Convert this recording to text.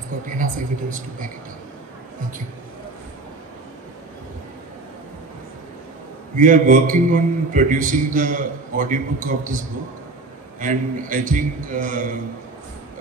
Got enough evidence to back it up. Thank you. We are working on producing the audiobook of this book, and I think